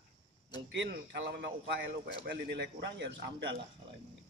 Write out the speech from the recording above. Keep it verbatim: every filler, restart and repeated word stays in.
Mungkin kalau memang U K L, U P L dinilai kurang ya harus AMDAL lah kalau emang.